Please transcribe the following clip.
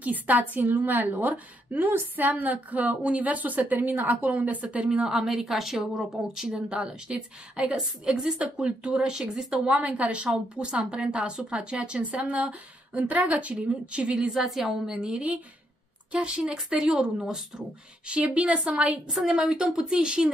Închistați în lumea lor, nu înseamnă că universul se termină acolo unde se termină America și Europa Occidentală, știți? Adică există cultură și există oameni care și-au pus amprenta asupra ceea ce înseamnă întreaga civilizație a omenirii, chiar și în exteriorul nostru. Și e bine să ne mai uităm puțin și în